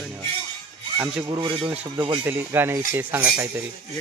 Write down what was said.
धन्यवाद. आमचे गुरुवर दोन शब्द बोलतेली, गाण्याविषयी सांगा काहीतरी.